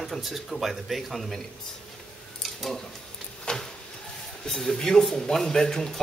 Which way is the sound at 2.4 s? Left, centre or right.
Centre.